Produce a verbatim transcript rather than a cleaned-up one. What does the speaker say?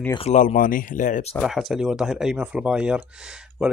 ميونخ الألماني، لاعب صراحة اللي هو ظهير أيمن في الباير.